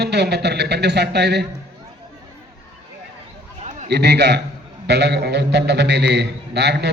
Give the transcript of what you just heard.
1-9ರಲ್ಲಿ ಪಂದ್ಯ ಸಾಗ್ತಾ ಇದೆ. ಇದೀಗ ಬೆಳಗಾವಿ ತಂಡದ ಮೇಲೆ ನಾಗನೂರು.